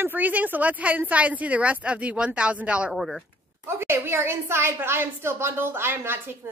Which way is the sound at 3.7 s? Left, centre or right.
Right.